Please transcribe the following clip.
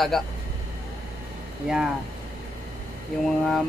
Alaga. Yan. Yung mga